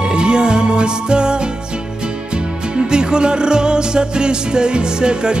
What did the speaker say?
Ya no estás, dijo la rosa triste y seca.